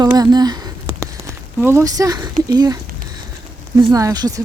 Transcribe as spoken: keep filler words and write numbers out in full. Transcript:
Зелене волосся, і не знаю, що це.